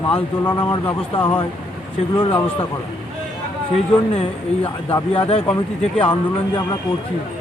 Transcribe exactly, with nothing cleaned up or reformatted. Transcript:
মাল তোলা নামার ব্যবস্থা হয়, সেগুলোর ব্যবস্থা করা। সেই জন্যে এই দাবি আদায় কমিটি থেকে আন্দোলন যে আমরা করছি।